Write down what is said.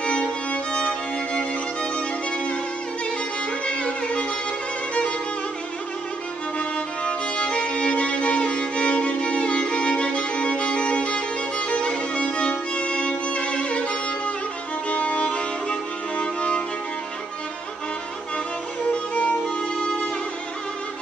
(no speech)